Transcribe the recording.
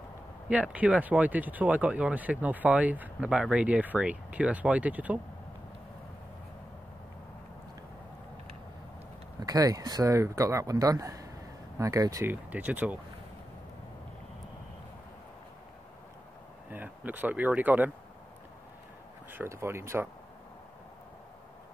Yep, QSY Digital, I got you on a signal 5 and about radio 3. QSY Digital. Okay, so we've got that one done. I go to digital. Yeah, looks like we already got him. Not sure the volume's up.